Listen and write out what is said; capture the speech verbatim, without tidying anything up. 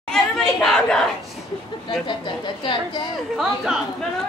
Everybody conga! Da, da, da, da, da, da. Conga!